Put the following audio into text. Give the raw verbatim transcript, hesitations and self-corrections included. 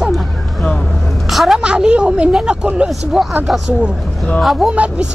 سنة. آه. حرام عليهم ان أنا كل أسبوع اجي ازوره. آه. أبوه مات.